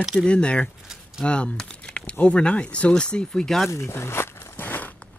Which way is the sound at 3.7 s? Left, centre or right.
Left.